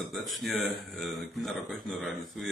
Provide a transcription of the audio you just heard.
Serdecznie. Gmina Rogoźno realizuje